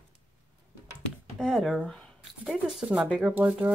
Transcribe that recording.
Better. I do this with my bigger blow dryer.